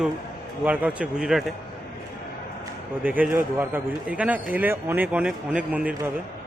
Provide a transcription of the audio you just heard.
দ্বারকা হচ্ছে গুজরাটে, তো দেখে যাও দ্বারকা গুজরাট। এখানে এলে অনেক অনেক অনেক মন্দির পাবে।